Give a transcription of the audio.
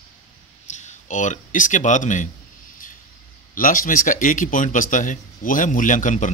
और इसके बाद में लास्ट में इसका एक ही पॉइंट बचता है, वो है मूल्यांकन।